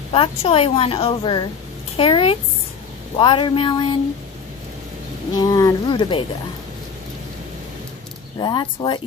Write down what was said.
Bok choy won over carrots, watermelon, and rutabaga. That's what